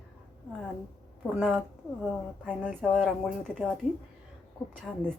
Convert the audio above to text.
पूर्ण फायनल जेव्हा रांगोळी होते तेव्हा ती खूप छान दिसते.